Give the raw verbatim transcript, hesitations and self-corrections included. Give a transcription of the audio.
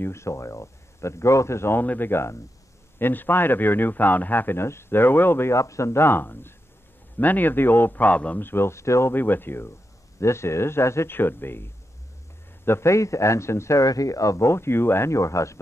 New soil, but growth has only begun. In spite of your newfound happiness, there will be ups and downs. Many of the old problems will still be with you. This is as it should be. The faith and sincerity of both you and your husband.